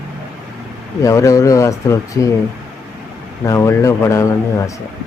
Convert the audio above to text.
ఎవరెవరో ఆస్తులు వచ్చి నా ఒళ్ళో పడాలని ఆశ.